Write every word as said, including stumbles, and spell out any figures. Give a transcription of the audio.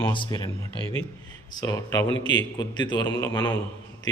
Atmosphere అనమాట ఇది. So టౌన్కి కొద్ది దూరంలో మనం.